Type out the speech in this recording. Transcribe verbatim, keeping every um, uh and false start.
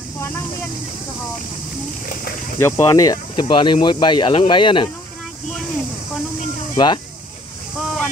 ពណ៌ហ្នឹងមានក្រហម យកពណ៌នេះ ពណ៌នេះមួយបី អាហ្នឹងបីហ្នឹង ពណ៌នោះមានរូប បាទ។ ពណ៌។